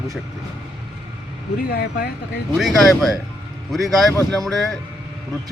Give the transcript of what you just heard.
शकते. पुरी गायब आहे तर काही? पुरी गायब आहे. पुरी गायब असल्यामुळे. पृथ्वी.